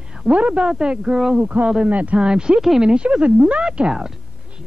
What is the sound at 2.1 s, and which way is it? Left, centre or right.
A man's voice, right.